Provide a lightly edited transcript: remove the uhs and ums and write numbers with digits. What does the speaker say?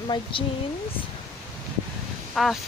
My jeans are